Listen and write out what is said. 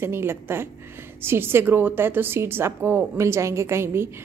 नहीं लगता है, सीड से ग्रो होता है, तो सीड्स आपको मिल जाएंगे कहीं भी।